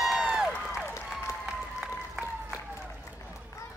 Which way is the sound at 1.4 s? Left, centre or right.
Centre.